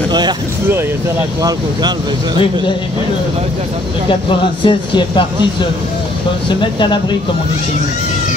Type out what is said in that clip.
Ăia e ăla cu alb cu galben. Oui, vous avez vu le 96 qui est parti se mettre à l'abri, comme on dit chez nous.